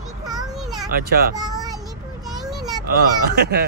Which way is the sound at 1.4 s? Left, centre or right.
Centre.